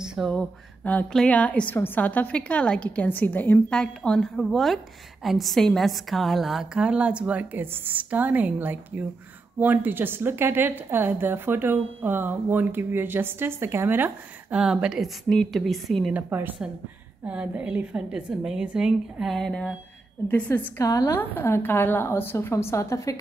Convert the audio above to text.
So Clea is from South Africa, like you can see the impact on her work, and same as Carla. Carla's work is stunning, like you want to just look at it. The photo won't give you justice, the camera, but it's need to be seen in a person. The elephant is amazing. And this is Carla. Carla also from South Africa.